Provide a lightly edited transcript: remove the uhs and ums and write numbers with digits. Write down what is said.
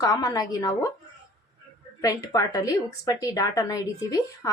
Common ಆಗಿ ನಾವು front ಪಾರ್ಟಲ್ಲಿ ಉಕ್ಸ್ ಪಟ್ಟಿ ಡಾಟನ್ನು ಹಿಡಿತೀವಿ.